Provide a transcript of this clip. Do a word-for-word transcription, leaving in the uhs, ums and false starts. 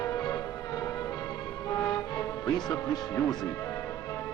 Висохли шлюзи.